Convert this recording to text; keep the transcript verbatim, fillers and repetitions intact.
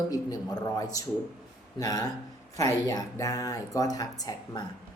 อีก หนึ่งร้อย ชุดนะ ใครอยากได้ก็ทักแชทมา